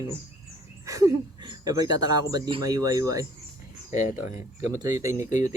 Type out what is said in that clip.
No? Kaya pagtataka ko ba't di maiwa-iwa eh. Kaya ito, eh. Gamot sa UTI ni kayo.